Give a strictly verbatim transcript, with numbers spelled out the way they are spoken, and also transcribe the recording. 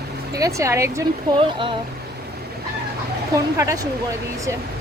ঠিক আছে। আর একজন ফোন ফোন ঘাটা শুরু করে দিয়েছে।